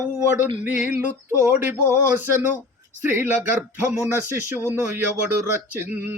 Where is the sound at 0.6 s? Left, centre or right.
Right.